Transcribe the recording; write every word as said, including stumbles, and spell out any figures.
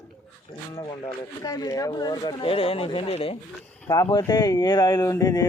చిన్నగా ఉండాలి. ఏడే నీ ఫ్రెండ్ ఏడే? కాకపోతే ఏ రాయిలు ఉండేది.